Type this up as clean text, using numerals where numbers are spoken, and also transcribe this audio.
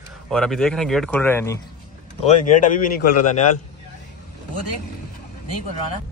और अभी देख रहे हैं गेट खुल रहा है नहीं। ओए गेट अभी भी नहीं खुल रहा था निहाल, वो देख नहीं खुल रहा ना।